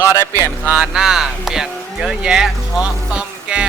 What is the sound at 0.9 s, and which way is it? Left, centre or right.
Speech, centre.